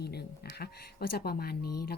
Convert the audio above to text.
หนึ่งนะคะ ก็จะประมาณนี้แล้ว